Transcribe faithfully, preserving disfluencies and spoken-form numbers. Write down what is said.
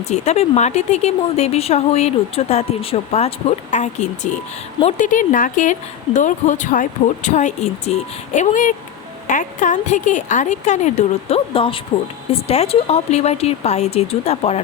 তবে মাটি থেকে মূল দেবী সহ এর উচ্চতা তিনশো পাঁচ ফুট এক ইঞ্চি। মূর্তিটির নাকের দৈর্ঘ্য ছয় ফুট ছয় ইঞ্চি এবং এর এক কান থেকে আরেক কানের দূরত্ব দশ foot. Statue of লিবার্টির পায়ে যে জুতা পরানো।